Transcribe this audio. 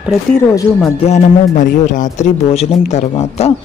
ప్రతిరోజు మధ్యాహ్నము మరియు రాత్రి భోజనం తర్వాత.